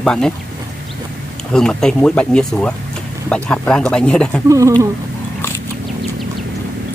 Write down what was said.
បាននេះរឿងម្ទេសមួយបាច់ងាយស្រួលបាច់ហាត់ប្រាណក៏បាច់ងាយដែរ។